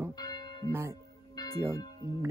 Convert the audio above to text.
Ma ti ho